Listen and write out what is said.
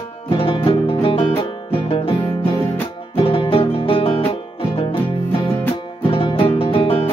(no speech)